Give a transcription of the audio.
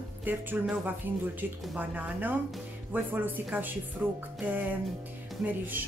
Terciul meu va fi îndulcit cu banană. Voi folosi ca și fructe merișor.